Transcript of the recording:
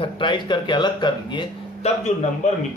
Factorise करके अलग कर लिए, तब जो नंबर।